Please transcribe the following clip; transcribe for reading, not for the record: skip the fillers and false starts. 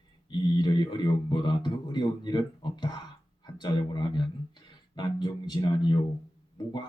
이 일의 어려움보다 더 어려운 일은 없다. 한자 용어로 하면 난중지난이요.